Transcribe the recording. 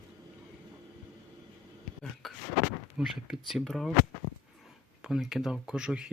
Так, вже підсібрав, понакидав кожухи.